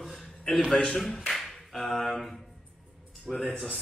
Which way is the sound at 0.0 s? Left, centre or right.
Centre.